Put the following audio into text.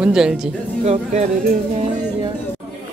뭔지 알지? 꽃가루를 날려.